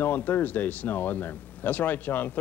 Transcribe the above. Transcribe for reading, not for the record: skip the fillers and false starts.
Snow and Thursday snow, isn't there? That's right, John.